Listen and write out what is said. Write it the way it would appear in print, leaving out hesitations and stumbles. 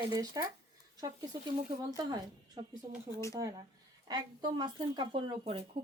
এই ড্রেসটা সব কিছু কি মুখে বলতে হয়? সব কিছু মুখে বলতে হয় না। একদম মাসলিন কাপড়ের উপরে খুব।